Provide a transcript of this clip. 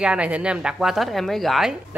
Này thì anh em đặt qua Tết em mới gửi.